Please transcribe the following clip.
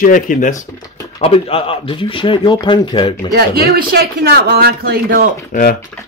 Shaking this. Did you shake your pancake mixer? Yeah, you were shaking that while I cleaned up. Yeah.